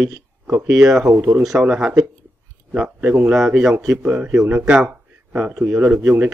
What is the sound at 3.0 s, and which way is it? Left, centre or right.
Speech, right.